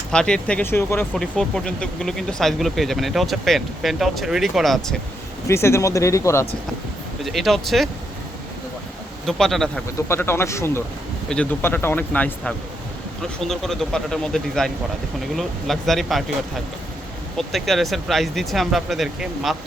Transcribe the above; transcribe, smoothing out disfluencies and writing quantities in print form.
38 থেকে শুরু করে 44 পর্যন্তগুলো কিন্তু সাইজগুলো পেয়ে যাবেন। এটা হচ্ছে প্যান্ট, প্যান্টটা হচ্ছে রেডি করা আছে, ফ্রি সাইজের মধ্যে রেডি করা আছে। এই যে এটা হচ্ছে দোপাট্টাটা থাকবে, দোপাট্টাটা অনেক সুন্দর। এই যে দোপাট্টাটা অনেক নাইস থাকবে, অনেক সুন্দর করে দোপাট্টাটার মধ্যে ডিজাইন করা। দেখুন, এগুলো luxury party wear থাকবে। প্রত্যেকটা ড্রেসের প্রাইস দিচ্ছে আমরা আপনাদেরকে মাত্র।